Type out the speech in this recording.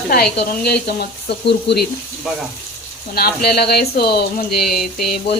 Fry करून घ्यायचं मस्त कुरकुरीत. बघा. पण आपल्याला काही म्हणजे ते बोल.